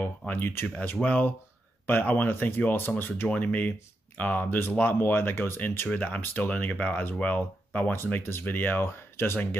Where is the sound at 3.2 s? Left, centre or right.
Left.